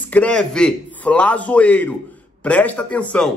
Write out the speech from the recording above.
Escreve, Flazoeiro. Presta atenção.